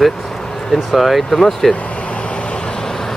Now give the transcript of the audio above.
Inside the masjid.